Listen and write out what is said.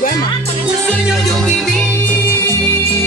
Un sueño yo viví.